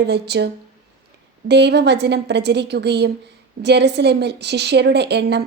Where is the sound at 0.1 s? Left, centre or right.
Right.